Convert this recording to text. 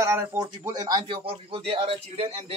Are poor people and I'm poor people. They are children and they